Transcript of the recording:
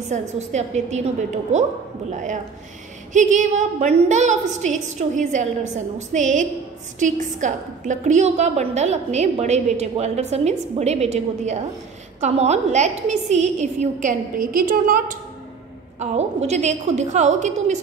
Sons. उसने अपने तीनों बेटों को बुलाया। He gave a bundle of sticks to his elder son. उसने एक स्टिक्स का, लकड़ियों का बंडल अपने बड़े बेटे को, Elder son means बड़े बेटे को दिया। Come on, let me see if you can break it or not. आओ मुझे देखो, दिखाओ कि तुम।